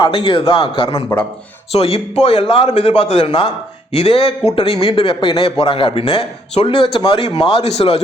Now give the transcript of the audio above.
அடங்கியது தான் கர்ணன் படம். ஸோ இப்போ எல்லாரும் எதிர்பார்த்தது என்ன, இதே கூட்டணி மீண்டும் எப்போ இணைய போகிறாங்க அப்படின்னு சொல்லி வச்ச மாதிரி மாரி செல்வராஜ்.